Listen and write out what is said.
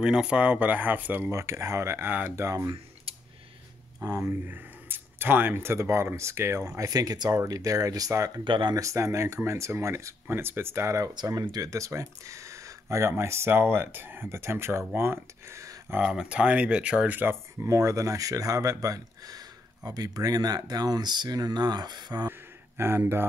Arduino file, but I have to look at how to add time to the bottom scale. I think it's already there. I just thought I've got to understand the increments and when it spits that out. So I'm going to do it this way. I got my cell at the temperature I want. A tiny bit charged up more than I should have it, but I'll be bringing that down soon enough. And